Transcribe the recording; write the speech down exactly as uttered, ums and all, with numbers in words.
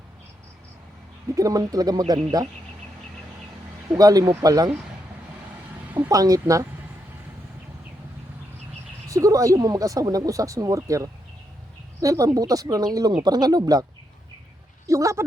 Di ka naman talaga maganda. Ugali mo pa lang. Ang pangit na. Siguro ayaw mo mag-asawa ng construction worker. Dahil pambutas mo lang ng ilong mo, parang hollow block. Yung lapad.